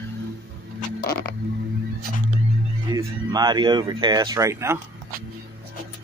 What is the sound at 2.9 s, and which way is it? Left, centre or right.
Speech, centre.